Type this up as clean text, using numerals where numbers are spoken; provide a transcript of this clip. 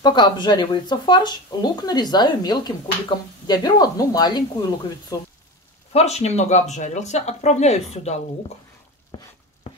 Пока обжаривается фарш, лук нарезаю мелким кубиком. Я беру одну маленькую луковицу. Фарш немного обжарился, отправляю сюда лук.